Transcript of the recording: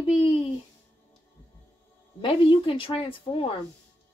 Maybe you can transform.